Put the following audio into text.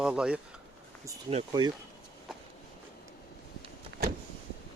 Bağlayıp üstüne koyup.